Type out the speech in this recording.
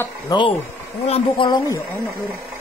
Lho, oh, lampu kolong ya ono, Lur.